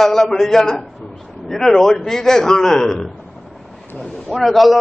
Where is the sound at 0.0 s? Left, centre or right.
Centre.